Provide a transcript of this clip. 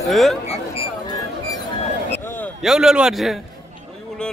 Ye luel wätë.